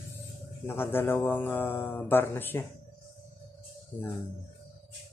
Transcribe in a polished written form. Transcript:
Nakadalawang bar na siya. Yan.